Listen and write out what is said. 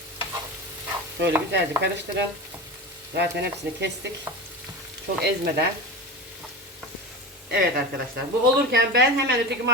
Şöyle güzelce karıştırın. Zaten hepsini kestik. Çok ezmeden. Evet arkadaşlar, bu olurken ben hemen öteki